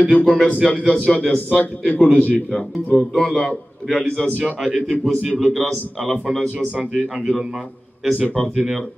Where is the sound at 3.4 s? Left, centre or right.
Left.